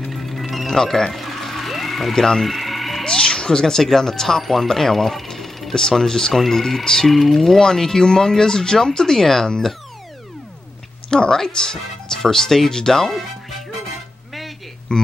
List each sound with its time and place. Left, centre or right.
0.1 s music: centre
0.8 s speech: centre
1.1 s a sound: centre
2.1 s speech: centre
2.4 s music: centre
3.0 s speech: left
4.4 s speech: centre
5.3 s jackhammer: centre
5.8 s speech: centre
7.1 s speech: centre
11.1 s speech: left
14.9 s speech: left